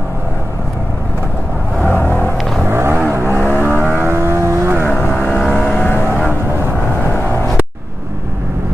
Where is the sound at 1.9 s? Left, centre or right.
Left.